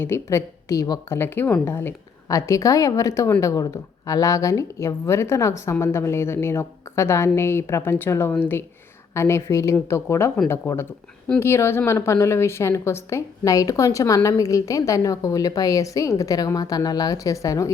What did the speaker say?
ప్రతి ఒక్కరికి ఉండాలి. అతిగా ఎవరితో ఉండకూడదు. అలాగని ఎవరితో నాకు సంబంధం లేదు, నేను ఒక్కదాన్నే ఈ ప్రపంచంలో ఉంది అనే ఫీలింగ్తో కూడా ఉండకూడదు. ఇంక ఈరోజు మన పనుల విషయానికి వస్తే నైట్ కొంచెం అన్నం మిగిలితే దాన్ని ఒక ఉల్లిపాయ వేసి ఇంక తిరగమాత అన్నంలాగా చేశాను.